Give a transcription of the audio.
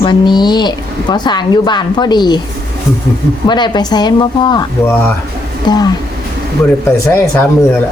วันนี้พ่อสร้างอยู่บ้านพอดี บ่ได้ไปไสแม่นบ่พ่อ บ่ จ้า บ่ได้ไปไส 3 มื้อละ